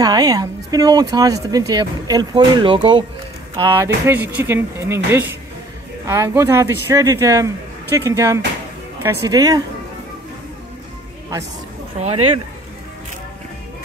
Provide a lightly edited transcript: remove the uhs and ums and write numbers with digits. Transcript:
Hi, it's been a long time since I've been to El Pollo Loco, the crazy chicken in English. I'm going to have the shredded chicken quesadilla. I tried it.